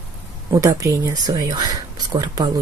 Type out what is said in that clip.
Удобрение свое скоро получится.